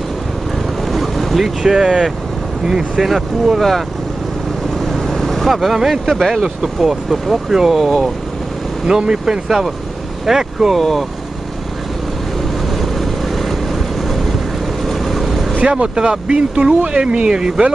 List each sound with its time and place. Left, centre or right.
0.9 s boat: centre
1.7 s speech: centre
4.8 s vehicle: centre
6.4 s speech: centre
8.8 s speech: centre
10.8 s speech: centre
12.6 s vehicle: centre
14.9 s vehicle: centre
15.5 s speech: right